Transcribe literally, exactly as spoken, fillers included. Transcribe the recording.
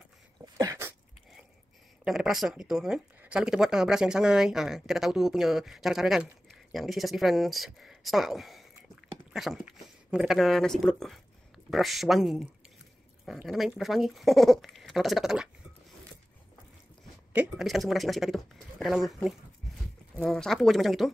Dan ada perasa gitu. Eh. Selalu kita buat uh, beras yang disangai. Uh, kita dah tahu tu punya cara-cara kan. Yang this is a different style. Asam. Menggunakan uh, nasi pulut beras wangi. Ha, jangan main beras wangi. Kalau tak sedap tak tahulah. Okey, habiskan semua nasi-nasi tadi tu ke dalam ni. Uh, sapu aja macam gitu.